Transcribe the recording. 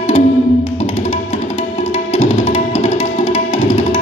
(no speech)